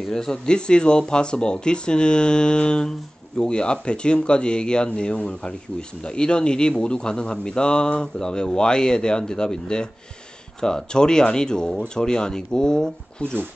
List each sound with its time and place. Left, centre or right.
0.1 s speech: centre